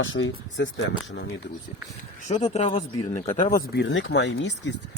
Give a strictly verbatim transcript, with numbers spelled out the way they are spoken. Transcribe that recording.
Нашої системи, шановні друзі. Щодо травозбірника. Травозбірник має місткість.